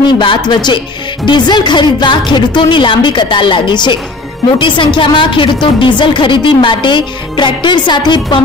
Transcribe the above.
વાત વચ્ચે ડીઝલ ખરીદવા ખેડૂતોની લાંબી કતાર લાગી છે. મોટી સંખ્યામાં ખેડૂતો ડીઝલ ખરીદી માટે ટ્રેક્ટર સાથે પંપ.